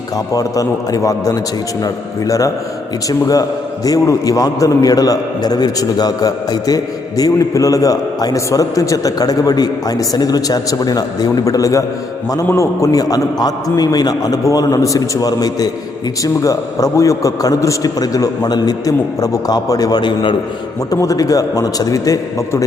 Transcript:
కాపాడుతాను అని వాగ్దానం చేయుచున్నాడు. ప్రియులారా, నిశ్చయముగా దేవుడు ఈ వాగ్దానం ఎడల నెరవేర్చునుగాక. అయితే దేవుని పిల్లలుగా ఆయన స్వరక్తం చేత కడగబడి ఆయన సన్నిధిలో చేర్చబడిన దేవుని బిడ్డలుగా మనమును కొన్ని ఆత్మీయమైన అనుభవాలను అనుసరించి వారమైతే నిశ్చయముగా ప్రభు యొక్క కనుదృష్టి పరిధిలో మనల్ని నిత్యము ప్రభు కాపాడేవాడై ఉన్నాడు. మొట్టమొదటిగా మనం చదివితే భక్తుడైన